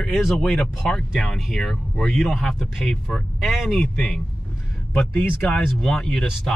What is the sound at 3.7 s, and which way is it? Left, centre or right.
Speech, centre.